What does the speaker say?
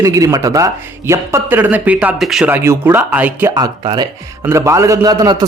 ಮಠದ 72ನೇ ಪೀಠಾಧ್ಯಕ್ಷರಾಗಿಯೂ ಕೂಡ ಆಯ್ಕೆ ಆಗ್ತಾರೆ. ಅಂದ್ರೆ ಬಾಲಗಂಗಾಧರನಾಥ.